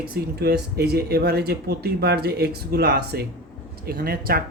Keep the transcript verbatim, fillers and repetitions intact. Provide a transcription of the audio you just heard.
X into S. এই যে এবারে যে প্রতিবার যে এক্সগুলো আছে, এখানে চার।